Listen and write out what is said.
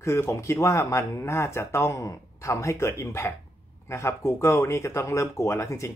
คือผมคิดว่ามันน่าจะต้องทำให้เกิด Impact นะครับ Google นี่ก็ต้องเริ่มกลัวแล้วจริงๆ